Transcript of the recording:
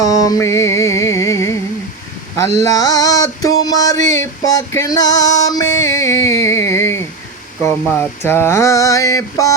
আল্লাহ তোমারি পাক নামে কমাচায়।